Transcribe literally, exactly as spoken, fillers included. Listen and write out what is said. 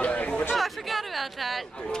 Oh, I forgot about that.